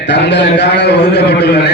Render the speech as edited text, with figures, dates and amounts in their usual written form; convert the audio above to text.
தங்களுக்காக ஒதுக்கப்பட்டுள்ள.